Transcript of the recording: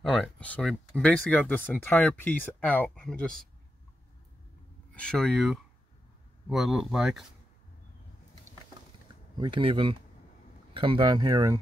All right, so we basically got this entire piece out. Let me just show you what it looked like. We can even come down here and